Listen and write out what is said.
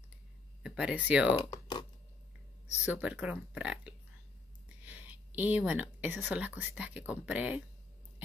Me pareció súper comprarlo. Y bueno, esas son las cositas que compré.